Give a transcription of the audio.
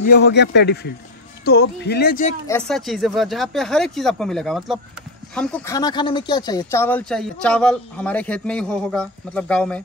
ये हो गया पैडी फील्ड। तो विलेज एक ऐसा चीज़ है जहाँ पे हर एक चीज़ आपको मिलेगा। मतलब हमको खाना खाने में क्या चाहिए, चावल चाहिए, चावल हमारे खेत में ही होगा, मतलब गांव में।